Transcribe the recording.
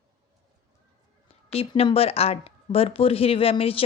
टीप number 8, भरपूर हिरव्या मिरच्या.